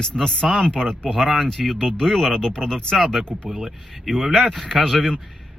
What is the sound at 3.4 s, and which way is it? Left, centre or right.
Speech, centre.